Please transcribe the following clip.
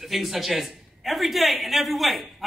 Things such as, every day and every way,